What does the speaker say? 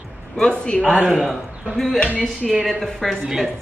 We'll see. I don't know. Who initiated the first kiss?